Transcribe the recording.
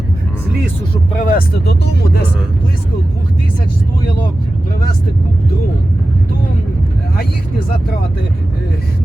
З лісу, щоб привезти додому, десь близько 2000 стоїло привезти куб дров. То, а їхні затрати.